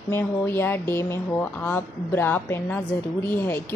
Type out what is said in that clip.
में हो या डे में हो, आप ब्रा पहनना ज़रूरी है।